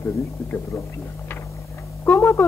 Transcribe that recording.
Característica propia. ¿Cómo ha